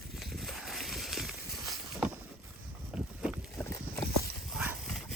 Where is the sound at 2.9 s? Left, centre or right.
Centre.